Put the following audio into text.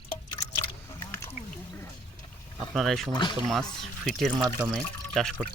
আপনারা এই সমস্ত মাছ ফিটের মাধ্যমে চাষ করতে।